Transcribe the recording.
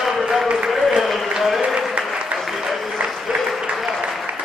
For Douglas Berryhill, everybody. As he exits the stage, good job.